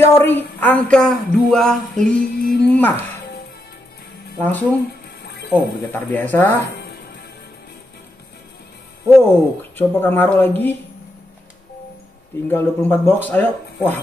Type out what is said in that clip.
Teori angka 25. Langsung. Oh, bergetar biasa. Oh, coba Camaro lagi. Tinggal 24 box, ayo. Wah,